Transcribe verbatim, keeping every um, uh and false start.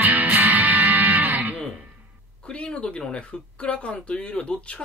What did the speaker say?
うん。クリーンの時のね、ふっくら感というよりはどっちか。